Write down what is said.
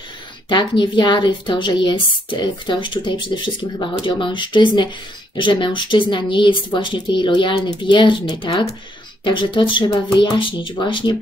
Tak, niewiary w to, że jest ktoś tutaj, przede wszystkim chyba chodzi o mężczyznę, że mężczyzna nie jest właśnie tutaj lojalny, wierny, tak? Także to trzeba wyjaśnić właśnie.